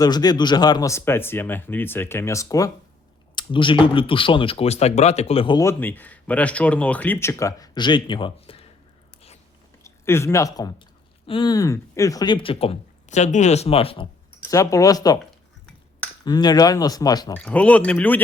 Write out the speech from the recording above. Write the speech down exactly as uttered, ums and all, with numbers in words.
Завжди дуже гарно спеціями. Дивіться, яке м'яско. Дуже люблю тушоночку ось так брати, коли голодний, береш чорного хлібчика житнього. І з м'яском. Ммм, і з хлібчиком. Це дуже смачно. Це просто нереально смачно. Голодним людям.